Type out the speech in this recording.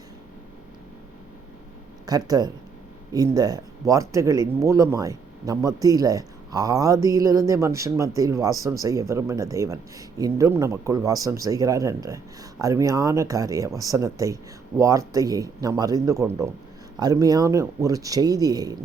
கர்த்தர் இந்த வார்த்தைகளின் மூலமாய் நம் மத்தியில் ஆதியிலிருந்தே மனுஷன் மத்தியில் வாசம் செய்ய விரும்பின தேவன் இன்றும் நமக்குள் வாசம் செய்கிறார் என்ற அருமையான காரிய வசனத்தை, வார்த்தையை நாம் அறிந்து கொண்டோம். அருமையான ஒரு செய்தியை.